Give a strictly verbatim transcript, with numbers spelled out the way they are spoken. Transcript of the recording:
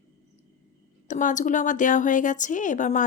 তো মাছগুলো আমার দেওয়া হয়ে গেছে। এবার মাছ।